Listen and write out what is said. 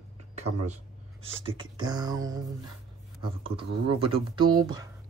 Cameras, stick it down. Have a good rub-a-dub-dub.